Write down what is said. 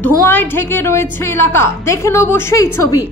ধোঁয়ায় ঢেকে রয়েছে এলাকা। দেখে নেবো সেই ছবি।